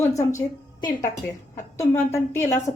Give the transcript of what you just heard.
2 चमचे तेल टाकते. आता तुम्ही म्हणता तेल असं.